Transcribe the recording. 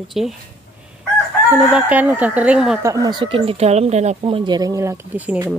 Cuci. Ini pakaian udah kering, mau tak masukin di dalam dan aku menjaringi lagi di sini, teman.